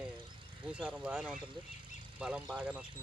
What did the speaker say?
భూసారం బాగానే ఉంటుంది, బలం బాగానే వస్తుంది.